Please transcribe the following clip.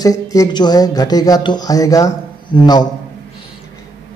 से 1 जो है घटेगा तो आएगा 9।